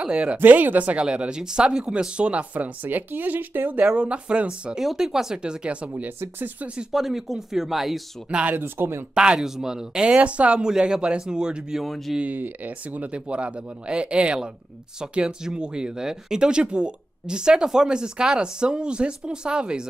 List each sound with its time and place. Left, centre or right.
0.0 s speech: centre
0.4 s speech: right
3.9 s speech: centre
5.9 s speech: right
6.9 s speech: centre
8.3 s speech: centre
8.5 s speech: right
9.1 s speech: centre
11.8 s speech: centre
12.2 s speech: right